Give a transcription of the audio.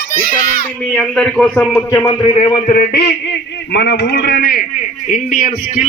ఇక నుండి మీ అందరి కోసం ముఖ్యమంత్రి రేవంత్ రెడ్డి మన ఊళ్ళోనే ఇండియన్ స్కిల్.